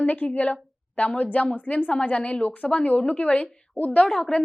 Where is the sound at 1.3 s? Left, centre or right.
Left.